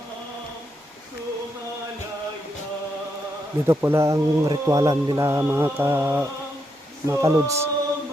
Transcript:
Dito pala ang ritualan nila, mga kalods.